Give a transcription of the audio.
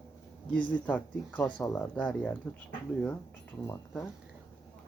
Gizli taktik kasalarda her yerde tutuluyor, tutulmakta.